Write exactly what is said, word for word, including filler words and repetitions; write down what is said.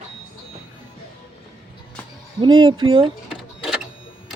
Bu ne yapıyor?